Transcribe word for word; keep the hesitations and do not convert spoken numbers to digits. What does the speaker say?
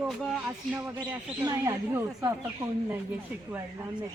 योग आसनं वगैरे असं करून नाही, आधी होतं, आता कोण नाहीये शिकवायला नाही.